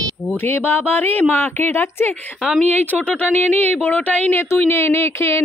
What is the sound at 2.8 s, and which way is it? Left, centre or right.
Speech, left.